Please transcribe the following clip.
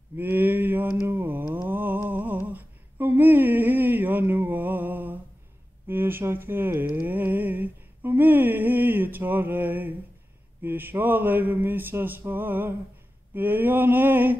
מי ינוח ומי ינוע, מי ישקט ומי יטרף, מי ישלו ומי יססר, מי יענה.